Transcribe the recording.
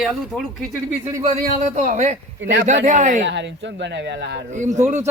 વહેલું થોડું ખીચડી બીચડી બની આલે તો હવે એ ના ભેગા થયા હે. બનાવે હારી, ચો બનાવે હાર? એમ થોડું.